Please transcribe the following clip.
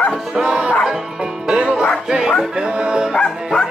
Little train coming.